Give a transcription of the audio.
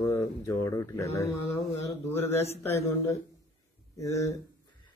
ജോഡ കിട്ടില്ല അല്ലേ? മാതാവ് വേറെ ദൂരദേശത്തായതുകൊണ്ട് ഇത്.